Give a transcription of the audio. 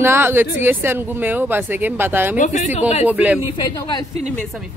Na retire sèn goumen yo paske m pa ta renmen Christie gon pwoblèm. Feyton pral fini mezanmi.